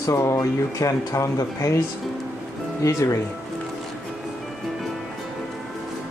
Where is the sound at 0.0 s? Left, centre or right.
Left.